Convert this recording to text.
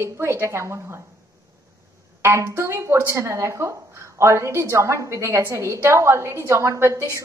দেখবো এটা কেমন হয়। একদমই পড়ছে না, দেখো অলরেডি জমাট বেঁধে গেছে, আর এটাও অলরেডি জমাট বাঁধতে।